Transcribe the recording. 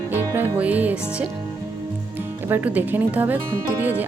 এই প্রায় হয়েই এসছে। এবার একটু দেখে নিতে হবে খুন্তি দিয়ে যে।